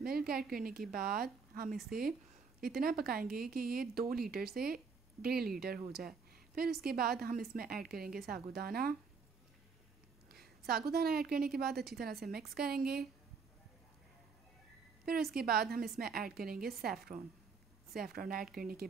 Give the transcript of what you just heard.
Milk add करने के बाद हम इसे इतना पकाएंगे कि ये 2 लीटर से 1.5 लीटर हो जाए। फिर उसके बाद हम इसमें ऐड करेंगे सागुदाना। सागुदाना ऐड करने के बाद अच्छी तरह से मिक्स करेंगे। फिर उसके बाद हम इसमें ऐड करेंगे saffron. Saffron add करने के